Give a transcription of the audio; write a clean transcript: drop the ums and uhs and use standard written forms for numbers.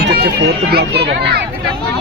వచ్చే fourth block కూడా బాగుంది.